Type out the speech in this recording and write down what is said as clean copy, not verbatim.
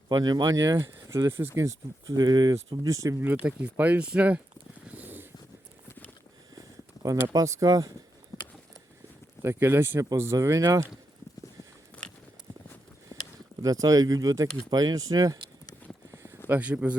Panią Anię, przede wszystkim z Publicznej Biblioteki w Pajęcznie, pana Paska. Takie leśne pozdrowienia dla całej biblioteki w Pajęcznie. Tak się